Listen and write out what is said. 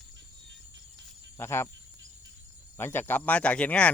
นะครับ หลังจากกลับมาจากเฮ็ดงาน